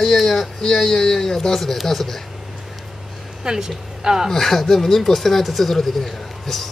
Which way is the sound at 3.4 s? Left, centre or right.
Right.